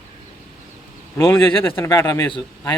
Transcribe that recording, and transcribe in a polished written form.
లోన్లు చేసేది ఇస్సన్నపేట రమేష్. ఆయన.